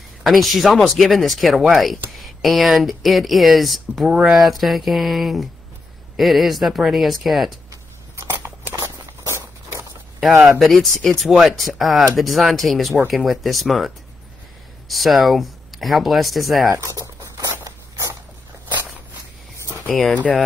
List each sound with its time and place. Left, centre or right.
0.2 s speech: centre
8.2 s a sound: right
10.6 s speech: centre
16.6 s a sound: right
17.6 s biting: right
19.9 s speech: centre